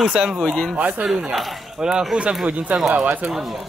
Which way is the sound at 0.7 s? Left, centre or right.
Right.